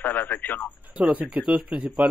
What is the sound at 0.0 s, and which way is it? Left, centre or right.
Speech, left.